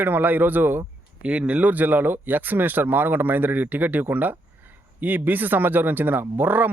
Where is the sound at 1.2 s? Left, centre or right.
Right.